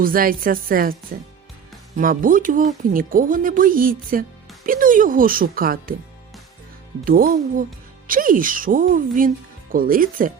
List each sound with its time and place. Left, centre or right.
0.0 s speech: right
2.0 s speech: right
7.0 s speech: right